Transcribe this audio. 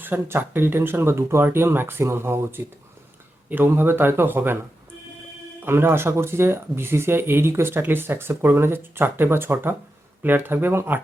চারটে রিটেনশন বা দুটো আরটিএম ম্যাক্সিমাম হওয়া উচিত। এরকমভাবে তাই তো হবে না। আমরা আশা করছি যে বিসিসিআই এই request at least accept করবে না যে চারটে বা ছটা প্লেয়ার থাকবে এবং